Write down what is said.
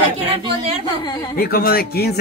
Quieren poner, Y como de 15.